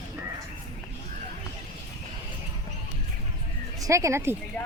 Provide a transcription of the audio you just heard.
છે કે નથી?